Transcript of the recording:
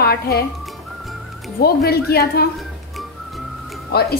Part है वो grill किया था और।